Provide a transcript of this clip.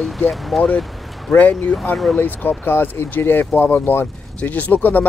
You get modded, brand new unreleased cop cars in GTA 5 Online. So you just look on the map.